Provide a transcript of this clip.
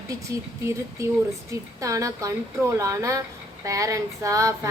அடித்து திருத்தி ஒரு ஸ்ட்ரிக்டான கண்ட்ரோலான பேரண்ட்ஸாக.